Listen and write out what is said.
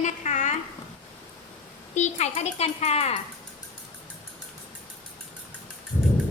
นะคะ ตีไข่เข้าด้วยกันค่ะ